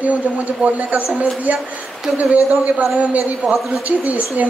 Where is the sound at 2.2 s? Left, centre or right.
Right.